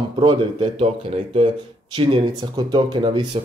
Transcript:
Prodaju te tokene i to je činjenica kod tokena visoke.